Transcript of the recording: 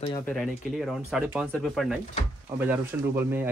तो यहाँ पे रहने के लिए अराउंड 550 रुपये पर नाइट और बेलारूसियन रूबल में।